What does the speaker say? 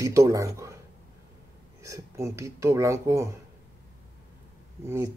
Puntito blanco. Ese puntito blanco. Mi.